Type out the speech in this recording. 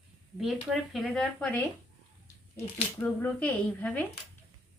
বের করে ফেলে দেওয়ার পরে এই টুকরোগুলোকে এইভাবে।